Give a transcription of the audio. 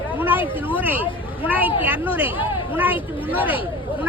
3100, 3200, 3300.